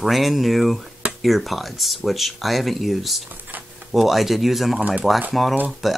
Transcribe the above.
Brand new EarPods, which I haven't used. Well, I did use them on my black model, but